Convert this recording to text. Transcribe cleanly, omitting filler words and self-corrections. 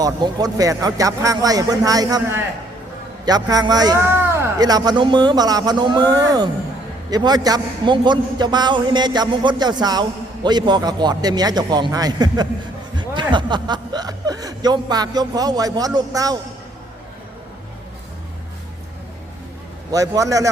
อดมงคลแฝด เอาจับค้างไว้ให้เพิ่นถ่ายครับ จับค้างไว้ อีหล่าพนมมือ บักหล่าพนมมือ อีพ่อจับมงคลเจ้าบ่าว อีแม่จับมงคลเจ้าสาว โอ้ย อีพ่อก็กอดแต่เมียเจ้าของให้ จมปากจมคออวยพรลูกเต้า อวยพรแล้ว